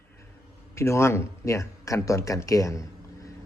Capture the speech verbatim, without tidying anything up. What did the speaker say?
พี่น้องเนี่ยขั้นตอนการแกง